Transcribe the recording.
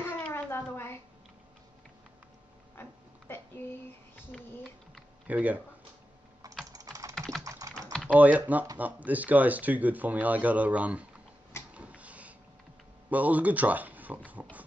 Coming around the other way. I bet you he. Here we go. Oh, yep, no, this guy's too good for me. I gotta run. Well, it was a good try.